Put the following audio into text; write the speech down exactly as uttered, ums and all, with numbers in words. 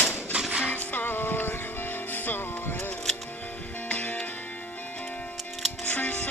Free falling, falling. Free.